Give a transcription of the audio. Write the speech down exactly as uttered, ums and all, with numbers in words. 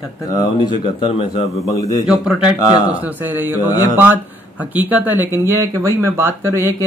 उन्नीस सौ इकहत्तर में सब बांग्लादेश जो प्रोटेक्ट किया तो उसने उसे रही है। तो ये बात हकीकत है, लेकिन ये है कि वही मैं बात करूँ एक।